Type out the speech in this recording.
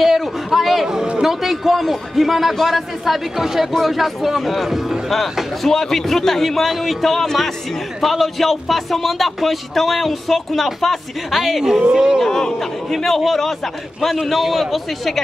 Aê, não tem como, rimando agora cê sabe que eu chego, eu já somo. Suave truta rimando, então amasse. Falou de alface, eu mando a punch, então é um soco na face. Aê, se liga truta, rima é horrorosa. Mano, não, você chega.